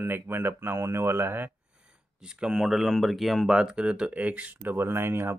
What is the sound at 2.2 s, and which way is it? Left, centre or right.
Speech, centre.